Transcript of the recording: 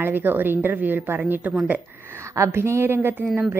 മാളവിക ഒരു ഇന്റർവ്യൂവിൽ പറഞ്ഞിട്ടുമുണ്ട്. അഭിനയ രംഗത്ത് നിന്നും.